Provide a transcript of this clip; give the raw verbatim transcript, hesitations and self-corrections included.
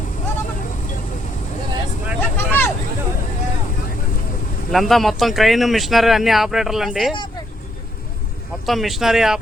వీళ్ళంతా మొత్తం crane, machinery అన్ని ఆపరేటర్లు అండి. మొత్తం మిషనరీ.